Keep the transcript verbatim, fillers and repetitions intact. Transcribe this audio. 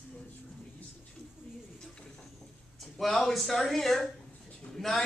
Well, we start here. Nine.